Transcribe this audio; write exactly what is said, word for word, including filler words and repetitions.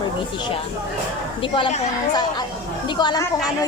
Busy siya. Hindi ko alam kung sa, ah, hindi ko alam kung ano.